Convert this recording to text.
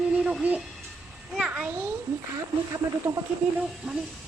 นี่ลูกนี่ ไหน นี่ครับนี่ครับมาดูตรงป้าคิดนี่ลูกมานี่